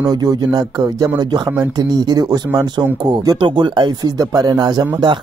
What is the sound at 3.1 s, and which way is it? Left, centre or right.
Speech, right.